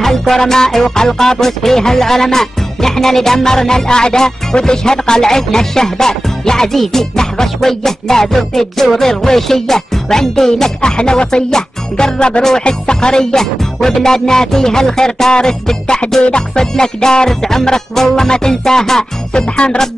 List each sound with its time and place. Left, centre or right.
0.0 s music: centre; by 19.8 s left